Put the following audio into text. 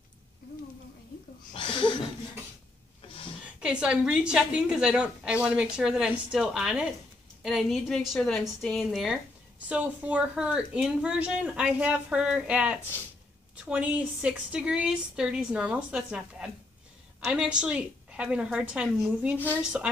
I don't know about my ankle. Okay, so I'm rechecking because I want to make sure that I'm still on it, and I need to make sure that I'm staying there. So for her inversion, I have her at 26 degrees, 30 is normal, so that's not bad. I'm actually having a hard time moving her, so